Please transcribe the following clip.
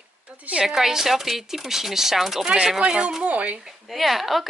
Dat is, Hier, dan kan je zelf die typemachine sound opnemen. Hij is ook wel heel mooi. Deze. Ja, ook.